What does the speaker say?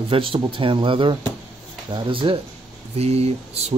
Vegetable tan leather. That is it. The